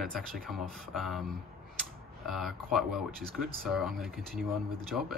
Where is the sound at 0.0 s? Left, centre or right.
Centre.